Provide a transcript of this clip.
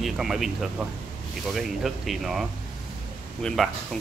Như các máy bình thường thôi, chỉ có cái hình thức thì nó nguyên bản không.